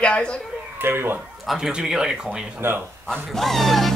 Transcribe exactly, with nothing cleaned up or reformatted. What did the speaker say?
Guys, I don't know. Okay, we won. I'm do, do we get like a coin or something? No. I'm here.